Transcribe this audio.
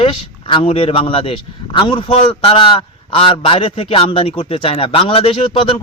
আঙুরের বাংলাদেশ। আঙুর ফল তারা আর বাইরে থেকে আমদানি করতে চায় না, বাংলাদেশে উৎপাদন।